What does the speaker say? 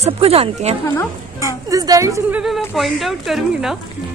सबको जानती हैं, है ना? जिस डायरेक्शन में भी मैं पॉइंट आउट करूंगी ना।